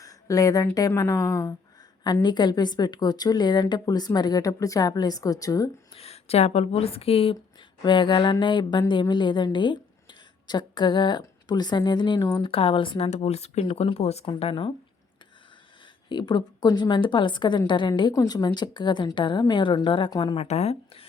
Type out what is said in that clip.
లేదంటే మనం అన్నీ కలిపేసి పెట్టుకోవచ్చు. లేదంటే పులుసు మరిగేటప్పుడు చేపలు వేసుకోవచ్చు. చేపల పులుసుకి వేగాలనే ఇబ్బంది ఏమీ లేదండి. చక్కగా పులుసు అనేది నేను కావలసినంత పులుసు పిండుకొని పోసుకుంటాను. ఇప్పుడు కొంచెంమంది పలసగా తింటారండి, కొంచెంమంది చిక్కగా తింటారు. మేము రెండో రకం అనమాట.